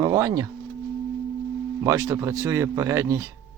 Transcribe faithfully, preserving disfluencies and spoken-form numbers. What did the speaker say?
Вмивання. Бачите, працює передній.